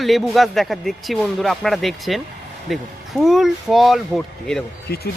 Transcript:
লেবু গাছ দেখছি বন্ধুরা, আপনারা দেখছেন, দেখুন ফুল ফল ভর্তি। এই দেখুন। কিছু।